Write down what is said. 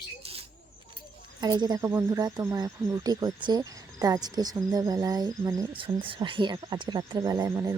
আর এই যে দেখো বন্ধুরা, তো মা এখন রুটি করছে। তা আজকে সন্ধ্যাবেলায় মানে সরি আজকে রাত্রেবেলায় মানে।